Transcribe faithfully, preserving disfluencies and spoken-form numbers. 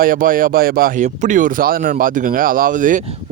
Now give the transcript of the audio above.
எப்பா எப்பா எப்பா, எப்படி ஒரு சாதனைன்னு பார்த்துக்கோங்க. அதாவது.